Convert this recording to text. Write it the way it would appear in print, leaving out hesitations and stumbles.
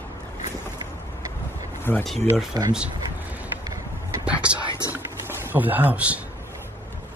Right here we are, fams. The backside of the house.